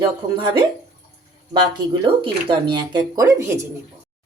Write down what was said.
এরকমভাবে বাকিগুলোও কিন্তু আমি এক এক করে ভেজে নেব।